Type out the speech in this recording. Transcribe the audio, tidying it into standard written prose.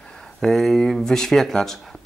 Wyświetlacz.